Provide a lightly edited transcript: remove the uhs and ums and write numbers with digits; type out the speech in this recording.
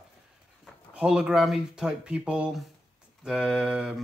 Hologrammy type people, the